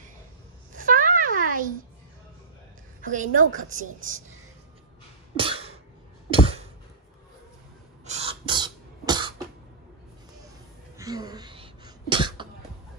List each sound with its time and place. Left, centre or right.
0.7 s a sound: right
3.0 s a woman's voice: right
5.3 s cough: right
6.3 s a sound: right
8.0 s cough: right
11.0 s cough: centre